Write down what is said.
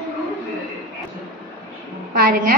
பாருங்க.